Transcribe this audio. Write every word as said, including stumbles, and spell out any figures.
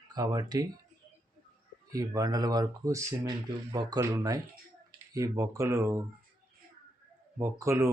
కాబట్టి ఈ బండల వరకు సిమెంట్ బొక్కలు ఉన్నాయి. ఈ బొక్కలు బొక్కలు.